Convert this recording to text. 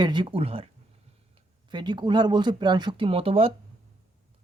Friedrich উলহার। Friedrich উলহার বলছে প্রাণশক্তি মতবাদ।